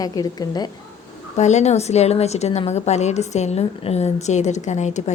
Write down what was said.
ആക്കി എടുക്കുന്നുണ്ട്. പല നോസിലുകളും വെച്ചിട്ട് നമുക്ക് പല ഡിസൈനിലും ചെയ്തെടുക്കാനായിട്ട്.